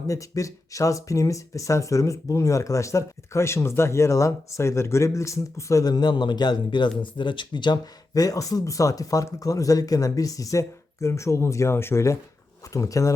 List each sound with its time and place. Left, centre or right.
0.1 s speech: left
8.1 s speech: left